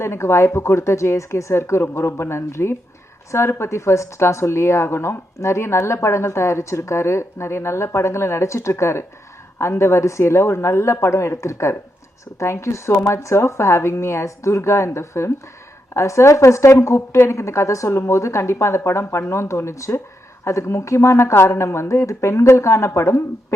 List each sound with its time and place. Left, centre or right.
0.0 s speech: left